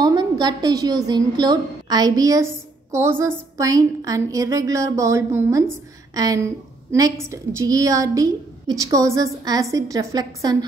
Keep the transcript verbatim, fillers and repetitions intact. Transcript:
Common gut issues include I B S, causes pain and irregular bowel movements, and next G E R D, which causes acid reflux and